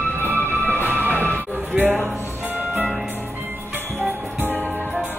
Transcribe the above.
Yeah.